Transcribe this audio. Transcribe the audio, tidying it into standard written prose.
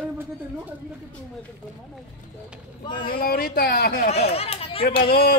¿Por qué te enojas? Mira que tu hermana. ¿Qué pasó, Laurita? ¿Qué pasó?